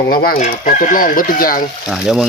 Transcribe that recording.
ต้องระวังครับ เพราะทดลองเบิดทุกอย่าง เดี๋ยวมึง